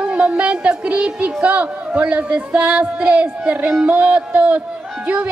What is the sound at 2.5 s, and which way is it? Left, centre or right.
Music, right.